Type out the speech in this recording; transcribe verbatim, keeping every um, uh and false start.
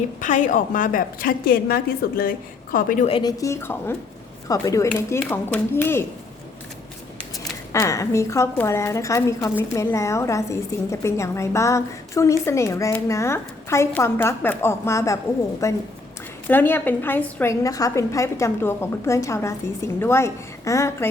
ไพ่ออกมาแบบชัดเจนมากที่สุดเลย ขอไปดู energy ของ ขอไปดู energy ของคนที่ อ่า มีครอบครัวแล้วนะคะ มี commitment แล้ว ราศีสิงห์จะเป็นอย่างไรบ้าง ช่วงนี้เสน่ห์แรงนะ ไพ่ความรักแบบออกมาแบบโอ้โห เป็น แล้วเนี่ยเป็นไพ่ strength นะคะ เป็นไพ่ประจำตัวของเพื่อนๆชาวราศีสิงห์ด้วย อ่าใคร